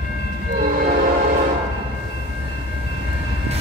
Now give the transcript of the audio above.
(no speech)